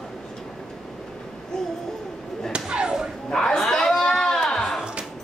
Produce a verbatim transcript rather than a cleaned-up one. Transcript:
ナイスカバー。